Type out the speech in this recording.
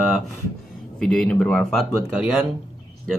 Video ini bermanfaat buat kalian. Jangan